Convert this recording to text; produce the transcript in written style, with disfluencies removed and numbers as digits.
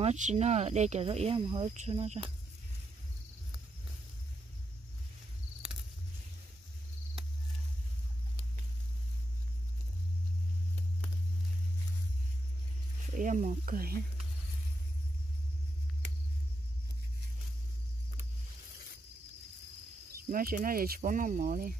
Nó chỉ nó để cho nó yên mà hơi cho nó ra. Em một cười ha. Mà chỉ nó để chỉ nó mỏ đi.